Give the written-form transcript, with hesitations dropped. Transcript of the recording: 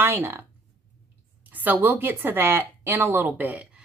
So we'll get to that in a little bit.